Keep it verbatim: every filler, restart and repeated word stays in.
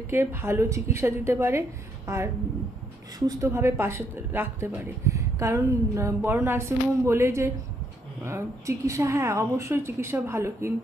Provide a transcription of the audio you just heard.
ভালো চিকিৎসা দিতে পারে আর সুস্থভাবে পাশে রাখতে পারে। কারণ বড় নার্সিংহোম বলে যে চিকিৎসা, হ্যাঁ অবশ্যই চিকিৎসা ভালো, কিন্তু।